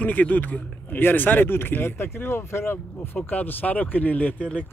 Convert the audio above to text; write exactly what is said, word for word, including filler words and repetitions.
के दूध के यानी सारे दूध के लिए। तकरीबन फिर फुका सारों के लिए लेते हैं। लेकिन।